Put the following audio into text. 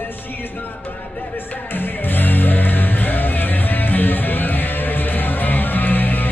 She's not right there beside me.